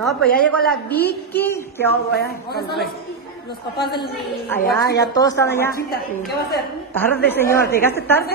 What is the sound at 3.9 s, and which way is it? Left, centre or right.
Speech, centre.